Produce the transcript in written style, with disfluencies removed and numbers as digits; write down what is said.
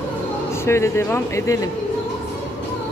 Şöyle devam edelim.